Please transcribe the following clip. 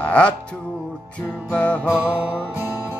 I torture my heart.